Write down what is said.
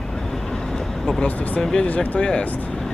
Po prostu chcę wiedzieć, jak to jest.